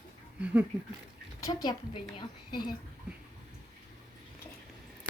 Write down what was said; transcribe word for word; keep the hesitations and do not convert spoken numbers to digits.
Çok yapabiliyorum.